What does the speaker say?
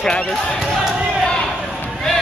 Travis.